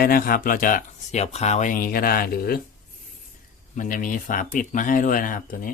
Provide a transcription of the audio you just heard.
นะครับ เราจะเสียบคาไว้อย่างนี้ก็ได้ หรือ มันจะมีฝาปิดมาให้ด้วยนะครับ ตัวนี้